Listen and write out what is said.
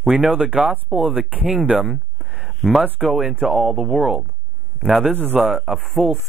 We know the gospel of the kingdom must go into all the world. Now, this is a full